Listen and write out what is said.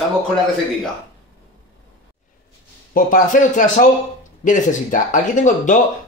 Vamos con la recetica. Pues para hacer nuestra asado voy a necesitar, aquí tengo dos